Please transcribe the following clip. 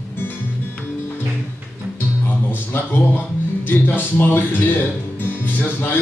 Оно знакомо детям с малых лет, все знают.